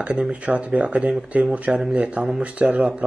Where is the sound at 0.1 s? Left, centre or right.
Centre.